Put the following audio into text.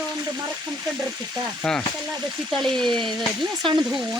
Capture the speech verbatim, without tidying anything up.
ಒಂದು ಮರಕ್ಕೆ ಹೊಂದ್ಕೊಂಡಿರ್ತಿತ್ತ. ಹಾ. ಎಲ್ಲ ಅದು ಸೀತಾಳಿ ಇದರಲ್ಲಿ ಸಣ್ಣದು ಹೂವು.